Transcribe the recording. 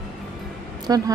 ต้น